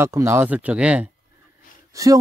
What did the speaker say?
가끔 나왔을 적에 수영.